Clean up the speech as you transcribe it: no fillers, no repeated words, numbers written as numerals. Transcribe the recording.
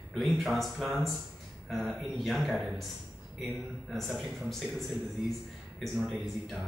Doing transplants in young adults in suffering from sickle cell disease is not an easy task.